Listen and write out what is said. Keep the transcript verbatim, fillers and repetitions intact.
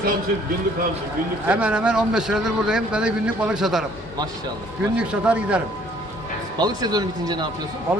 Hamsi, günlük hamsi, günlük. Hemen hemen on beş senedir buradayım. Ben de günlük balık satarım. Maşallah. Günlük satar giderim. Balık sezonu bitince ne yapıyorsun? Balık